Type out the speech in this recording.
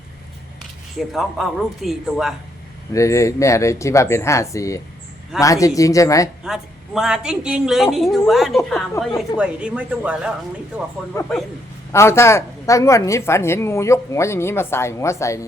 เจ็บท้องออกลูกสี่ตัว เลยแม่เลยคิดว่าเป็น54มาจริงๆใช่ไหม มาจริง ๆ เลยนี่ตัวนี่ถามว่ายายสวยดิไม่ตัวแล้วอันนี้ตัวคนว่าเป็น เอาถ้างวดนี้ฝันเห็นงูยกหัวอย่างนี้มาใส่หัวใส่นี่